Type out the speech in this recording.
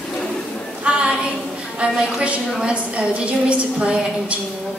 Hi, my question was, did you miss to play in Teen Wolf?